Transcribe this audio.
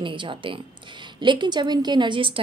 नहीं जाते हैं। लेकिन जब इनकी एनर्जी स्टक